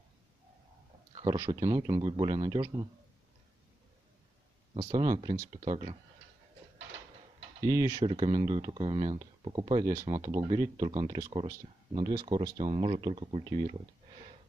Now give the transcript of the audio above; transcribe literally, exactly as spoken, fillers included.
Хорошо тянуть, он будет более надежным. Остальное, в принципе, так же. И еще рекомендую такой момент. Покупайте, если мотоблок берите, только на три скорости. На две скорости он может только культивировать.